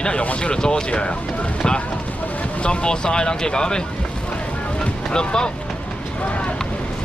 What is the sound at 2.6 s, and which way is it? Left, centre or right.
Speech, left.